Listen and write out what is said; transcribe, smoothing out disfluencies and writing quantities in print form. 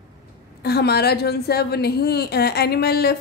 हमारा जो है वो नहीं एनिमल।